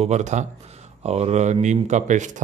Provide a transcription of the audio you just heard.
गोबर था और नीम का पेस्ट था।